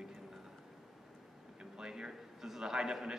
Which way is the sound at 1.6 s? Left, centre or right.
Centre.